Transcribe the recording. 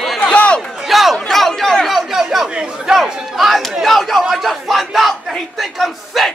Yo, yo, yo, yo, yo, yo, yo, yo, I just found out that he think I'm sick.